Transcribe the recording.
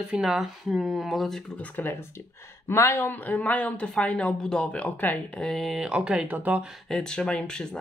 Na motocyklu kaskaderskim. Mają te fajne obudowy, okej, to trzeba im przyznać.